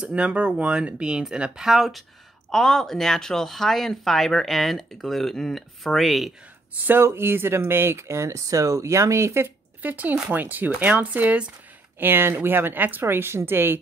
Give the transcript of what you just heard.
Number one beans in a pouch, all natural, high in fiber and gluten-free. So easy to make and so yummy. 15.2 ounces. And we have an expiration date.